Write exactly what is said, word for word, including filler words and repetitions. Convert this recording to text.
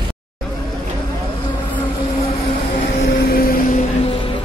(no speech)